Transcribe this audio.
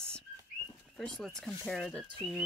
First, let's compare the two.